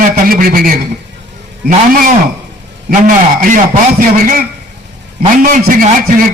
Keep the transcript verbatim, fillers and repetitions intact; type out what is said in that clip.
தள்ளுபடி பண்ணியிருக்கு. நாமளும் நம்ம ஐயா பாசி அவர்கள் மன்மோகன் சிங் ஆட்சியில்.